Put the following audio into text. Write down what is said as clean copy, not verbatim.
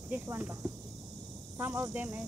This one ba? Some of them is